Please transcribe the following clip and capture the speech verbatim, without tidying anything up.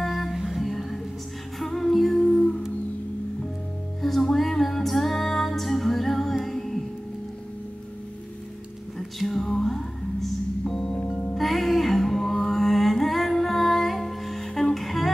My eyes from you as women turn to put away the jewels they have worn at night and.